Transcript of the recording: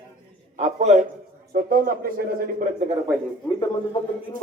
आपण स्वतःहून आपल्या शरीरासाठी प्रयत्न करायला पाहिजे. मी तर म्हणतो फक्त 3.